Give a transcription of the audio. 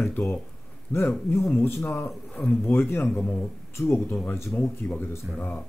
いと、ね、日本も貿易なんかも中国とが一番大きいわけですから。